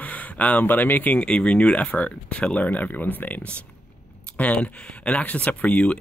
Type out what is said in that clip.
But I'm making a renewed effort to learn everyone's names. And an action step for you